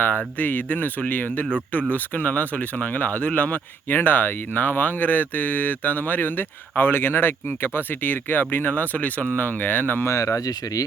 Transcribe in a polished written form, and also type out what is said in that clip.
அது இதுன்னு சொல்லி வந்து லொட்டு லொஸ்க்குன்னெல்லாம் சொல்லி சொன்னாங்களே. அதுவும் இல்லாமல் ஏன்டா நான் வாங்குறதுக்கு தகுந்த மாதிரி வந்து அவளுக்கு என்னடா கெப்பாசிட்டி இருக்குது அப்படின்னெல்லாம் சொல்லி சொன்னவங்க நம்ம ராஜேஸ்வரி.